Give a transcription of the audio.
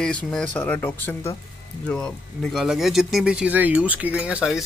इसमें सारा टॉक्सिन था जो अब निकाला गया। जितनी भी चीज़ें यूज़ की गई हैं सारी।